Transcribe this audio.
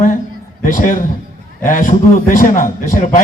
দেশের শুধু দেশে না, দেশের বাইরে।